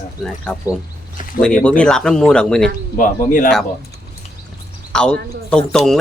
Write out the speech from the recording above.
นะครับผม มื้อนี้บ่มีลับนำหมู่ดอกมื้อนี้ บ่ บ่มีลับ ครับ บ่ เอาตรงๆ